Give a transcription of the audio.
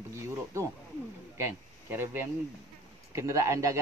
Pergi Europe tu. Kan? Caravan ni kenderaan dagang.